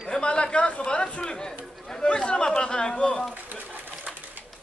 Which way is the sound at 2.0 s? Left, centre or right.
Left.